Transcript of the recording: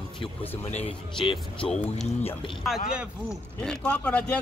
Few questions. My name is Jeff Joey Nyambe. Ah, Jeff. Niko hapa na.